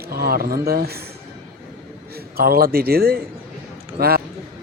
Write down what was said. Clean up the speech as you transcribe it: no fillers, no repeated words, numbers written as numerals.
ആടണെന്താ കള്ളത്തീറ്റ ഇത്.